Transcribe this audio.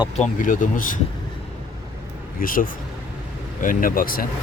Kaptan pilotumuz Yusuf, önüne bak sen.